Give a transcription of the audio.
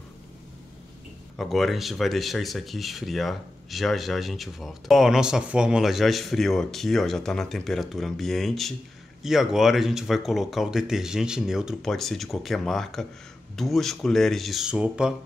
Agora a gente vai deixar isso aqui esfriar, já já a gente volta. Ó, a nossa fórmula já esfriou aqui, ó, já tá na temperatura ambiente. E agora a gente vai colocar o detergente neutro, pode ser de qualquer marca, 2 colheres de sopa.